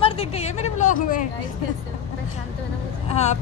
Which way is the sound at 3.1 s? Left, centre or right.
Left.